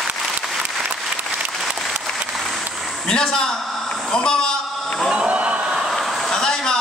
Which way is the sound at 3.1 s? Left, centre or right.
Centre.